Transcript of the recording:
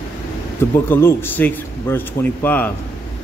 The book of Luke 6, verse 25.